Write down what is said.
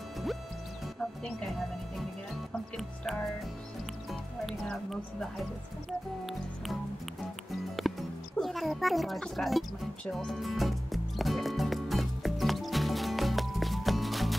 I don't think I have anything to get. Pumpkin start. I already have most of the hibiscus, I think. So I just got my chills.